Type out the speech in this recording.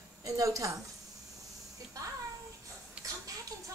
In no time. Goodbye. Come back and tell.